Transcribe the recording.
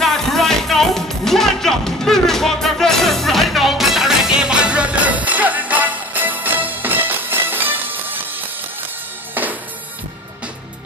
Right now, one jump, we will come the right now, and the reggae man ready.